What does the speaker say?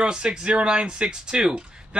060962.